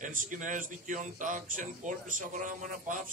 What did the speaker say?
Εν σκηναῖς δικαίων τάξαι, εν κόλποις Αβραάμ αναπαύσαι.